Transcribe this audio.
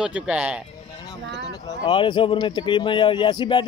हो चुका है। और इस ओवर में तकरीबन ऐसी बैट।